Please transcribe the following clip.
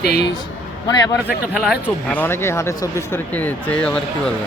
23, মানে এভারেজ একটা ফেলা হয় 24। আর অনেকেই হাটে 24 করে কিনে দিচ্ছে, এই আবার কি বলবেন?